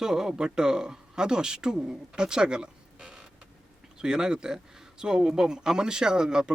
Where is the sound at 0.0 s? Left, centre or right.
Centre.